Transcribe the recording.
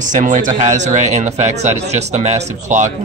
Similar to Hazoret in the fact that it's just a massive clock.